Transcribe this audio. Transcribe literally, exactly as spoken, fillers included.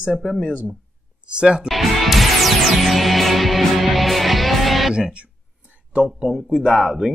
Sempre a mesma, certo, gente? Então tome cuidado, hein?